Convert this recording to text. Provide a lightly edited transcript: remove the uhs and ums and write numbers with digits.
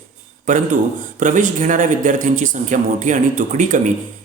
परंतु प्रवेश घेणाऱ्या विद्यार्थ्यांची संख्या मोठी आणि तुकडी कमी.